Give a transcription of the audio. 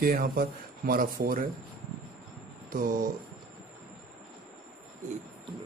यहाँ पर हमारा 4 है, तो।